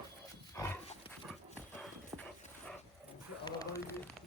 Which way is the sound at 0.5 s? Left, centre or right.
Centre.